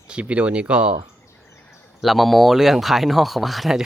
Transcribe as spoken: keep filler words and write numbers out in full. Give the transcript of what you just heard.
คลิปวิดีโอนี้ก็ เรามาโม้เรื่องภายนอกของมันน่าจะ